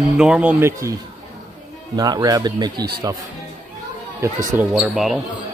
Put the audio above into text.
Normal Mickey, not Rabbid Mickey stuff. Get this little water bottle.